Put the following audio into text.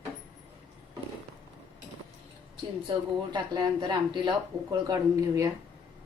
चिंच गूळ टाकल्यानंतर आमटीला उकळ काढून घेऊया.